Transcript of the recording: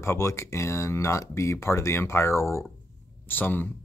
Republic and not be part of the Empire or some